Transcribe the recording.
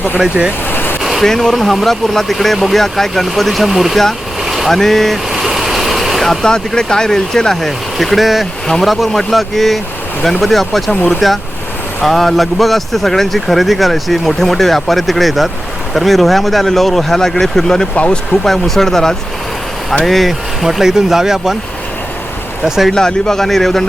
पकडायचे पेनवरून हमरापूरला. तिकडे बघूया काय गणपतीच्या मूर्त्या आणि आता तिकडे काय रेलचेल आहे. तिकडे हमरापूर म्हटलं की गणपती बाप्पाच्या मूर्त्या लगबग असते सगळ्यांची खरेदी करायची. मोठे मोठे व्यापारी तिकडे येतात. तर मी रोह्यामध्ये आलेलो, रोह्याला इकडे फिरलो आणि पाऊस खूप आहे मुसळधार आज. आणि म्हटलं इथून जाऊया आपण. त्या साईडला अलिबाग आणि रेवदंडा.